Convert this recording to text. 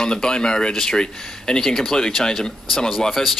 On the bone marrow registry, and you can completely change someone's life. Has